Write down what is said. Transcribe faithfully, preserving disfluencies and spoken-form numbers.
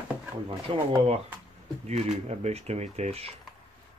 Hogy van csomagolva, gyűrű, ebbe is tömítés.